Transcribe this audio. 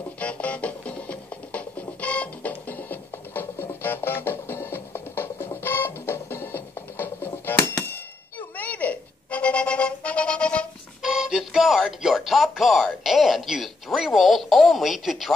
You made it! Discard your top card and use 3 rolls only to try.